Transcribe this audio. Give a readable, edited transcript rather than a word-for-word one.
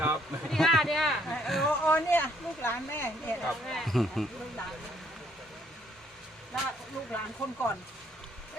สวัสดีค่ะเดีย เอออ๋อเนี่ยลูกหลานแม่เนี่ย ครับ ลูกหลาน แล้วลูกหลานคนก่อน